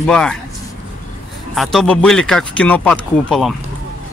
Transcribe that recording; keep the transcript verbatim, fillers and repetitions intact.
А то бы были как в кино «Под куполом».